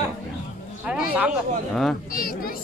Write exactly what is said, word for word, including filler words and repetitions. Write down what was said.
啊。